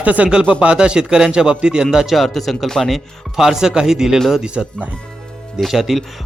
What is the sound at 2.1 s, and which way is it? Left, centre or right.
Speech, centre.